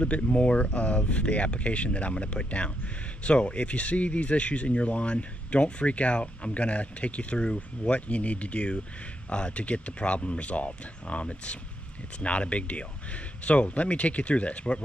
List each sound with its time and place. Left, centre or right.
0.0 s speech: left